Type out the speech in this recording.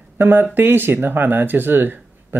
那么第一型的话呢，就是本。